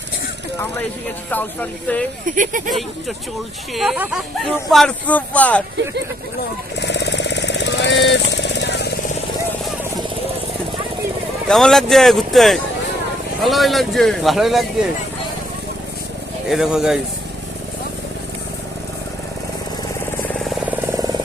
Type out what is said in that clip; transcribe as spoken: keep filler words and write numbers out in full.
আমরা এসে গেছি তালসারিতে, এই তো চলছে। Super super. কেমন লাগছে ঘুরতে? ভালোই লাগছে। ভালোই লাগছে। এই দেখো গাইস।